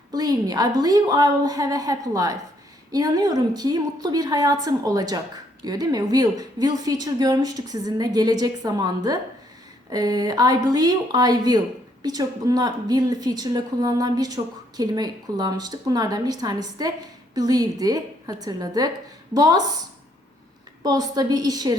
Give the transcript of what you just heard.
Believe me. I believe I will have a happy life. İnanıyorum ki mutlu bir hayatım olacak diyor, değil mi? Will. Will future görmüştük sizinle. Gelecek zamandı. I believe I will. Birçok bunlar will future ile kullanılan birçok kelime kullanmıştık. Bunlardan bir tanesi de believe'di. Hatırladık. Boss. Boss da bir iş yeri.